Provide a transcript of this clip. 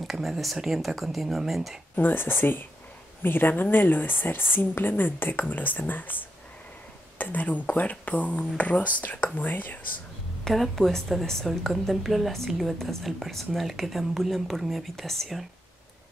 Que me desorienta continuamente. No es así. Mi gran anhelo es ser simplemente como los demás. Tener un cuerpo, un rostro como ellos. Cada puesta de sol contemplo las siluetas del personal que deambulan por mi habitación.